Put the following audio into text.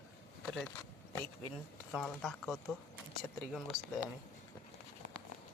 तर एक मिनिट तुम्हाला दाखवतो, छत्री घेऊन बसलोय आम्ही.